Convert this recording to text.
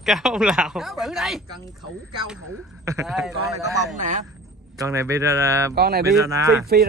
Cá ông Lào. Cá bự đây. Cần thủ cao thủ. Con này có bông nè. Con này Con này piranha.